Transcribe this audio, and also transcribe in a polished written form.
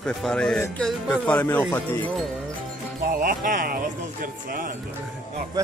Per fare meno fatica. Ma va, ma sto scherzando. No,